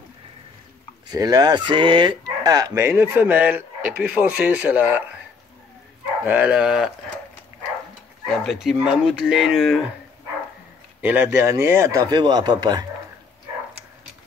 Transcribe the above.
Celle-là, c'est... Ah, mais une femelle. Et puis foncée, celle-là. Voilà. Un petit mammouth laineux. Et la dernière, attends, fais voir, papa.